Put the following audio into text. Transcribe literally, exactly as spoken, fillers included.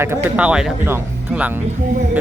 ก็เป็นป่าอ้อยนะครับพี่น้องข้างหลัง